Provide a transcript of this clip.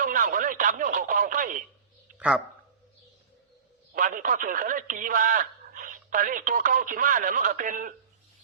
ลงน้ำก็เลยจับโยนเข้ากองไฟ ครับ บัดนี้พ่อเสือก็เลยตีว่าแต่เลขตัวเก่าที่มาเนี่ยมันก็เป็น